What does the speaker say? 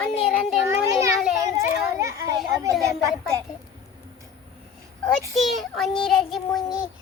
1, 2, 3, 4, 5, 6, 7, 9, 10. 1, 2, 3.